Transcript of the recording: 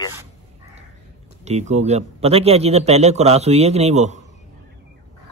ठीक हो गया। पता क्या चीज़ है, पहले क्रॉस हुई है कि नहीं वो?